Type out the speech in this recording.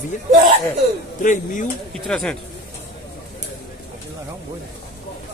É, 3.300. Aquele lá já é um boi, né?